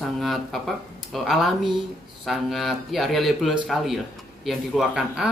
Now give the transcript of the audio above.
Sangat alami, sangat ya reliable sekali lah. Yang dikeluarkan A.